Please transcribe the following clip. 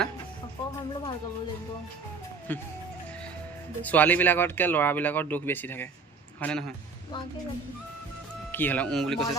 আকৌ বোলো ভাল কৰিব লাগিব। ছোৱালীবিলাকতকৈ ল'ৰাবিলাকৰ দুখ বেছি থাকে, হয়নে নহয়? কি হ'লে ওঁ বুলি কৈছে?